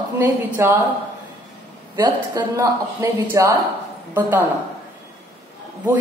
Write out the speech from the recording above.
अपने विचार व्यक्त करना, अपने विचार बताना, वो।